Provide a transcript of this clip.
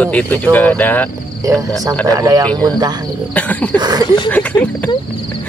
Itu juga ada. Ya, sampai ada yang muntah gitu.